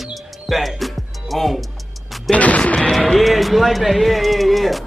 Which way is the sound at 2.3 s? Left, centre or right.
Left.